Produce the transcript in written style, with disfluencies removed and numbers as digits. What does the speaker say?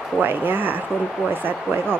ป่วยเงี้ยค่ะ คนป่วยสัตว์ป่วยก็